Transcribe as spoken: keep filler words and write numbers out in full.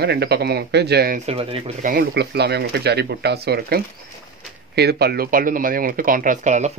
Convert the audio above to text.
ரெண்டு பக்கமும் உங்களுக்கு ஜ சில்வர் ஜரி கொடுத்துருக்காங்க. உள்ளுக்குள்ள ஃபுல்லாமே உங்களுக்கு ஜரி புட்டாஸும் இருக்குது. இது பல்லு. பல்லு இந்த மாதிரி உங்களுக்கு கான்ட்ராஸ்ட் கலரில்.